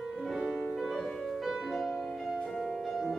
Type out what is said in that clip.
(no speech)